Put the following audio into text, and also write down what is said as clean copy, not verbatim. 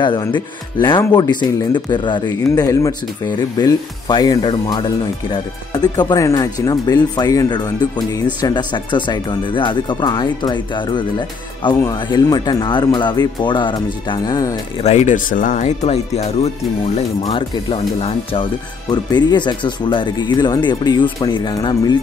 அதை வந்து லேம்போ டிசைன்லேருந்து பெறுறாரு. இந்த ஹெல்மெட்ஸுக்கு பேர் பெல் 500 மாடல்னு வைக்கிறாரு. அதுக்கப்புறம் என்ன ஆச்சுன்னா பெல் 500 வந்து கொஞ்சம் இன்ஸ்டண்ட்டாக சக்ஸஸ் ஆகிட்டு வந்தது. அதுக்கப்புறம் 1960 அவங்க ஹெல்மெட்டை நார்மலாகவே போட ஆரம்பிச்சிட்டாங்க ரைடர்ஸ் எல்லாம். 1963 இது மார்க்கெட்டில் வந்து லான்ச் ஆகுது. ஒரு பெரிய சக்ஸஸ்ஃபுல்லாக இருக்குது. இதில் வந்து எப்படி யூஸ் பண்ணியிருக்காங்கன்னா